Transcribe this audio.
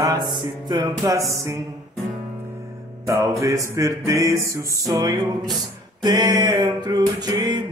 Amasse tanto assim, talvez perdesse os sonhos dentro de